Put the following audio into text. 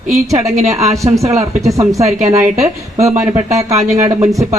ഈ ചടങ്ങിന് ആശംസകൾ അർപ്പിച്ച് സംസാരിക്കാനായിട്ട് ബഹുമാനപ്പെട്ട കാഞ്ഞങ്ങാട്.